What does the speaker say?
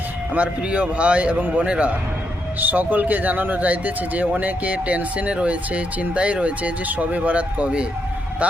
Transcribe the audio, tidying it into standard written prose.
আমার প্রিয় ভাই এবং বোনেরা, সকলকে জানানো যাইতেছে যে অনেকে টেনশনে রয়েছে, চিন্তায় রয়েছে যে শবে বরাত কবে।